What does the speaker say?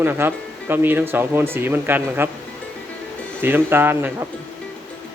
นะครับ ก็มีทั้งสองโทนสีเหมือนกันนะครับ สีน้ำตาลนะครับ